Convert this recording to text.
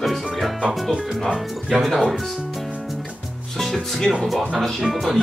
りそのやったことっていうのはやめた方がいいです。そして次のこと、新しいことに。